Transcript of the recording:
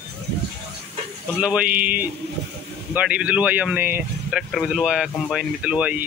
मतलब भाई गाड़ी भी दिलवाई हमने, ट्रैक्टर भी दिलवाया, कंबाइन भी दिलवाई।